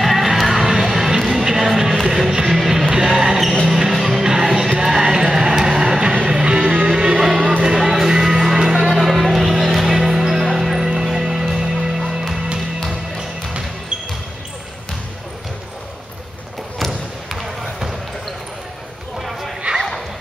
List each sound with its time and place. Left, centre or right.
0.0 s music: centre
2.9 s basketball bounce: centre
4.2 s music: centre
8.8 s music: centre
10.5 s clip-clop: centre
10.9 s music: centre
17.3 s basketball bounce: centre
19.1 s a sound: centre